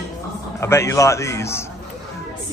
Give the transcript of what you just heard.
I bet you like these.